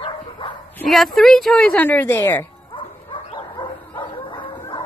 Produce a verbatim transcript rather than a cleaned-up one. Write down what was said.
You got three toys under there.